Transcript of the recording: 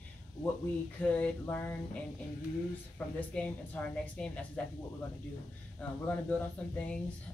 What we could learn and use from this game into our next game, that's exactly what we're going to do. We're going to build on some things.